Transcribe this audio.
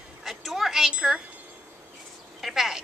A door anchor, and a bag.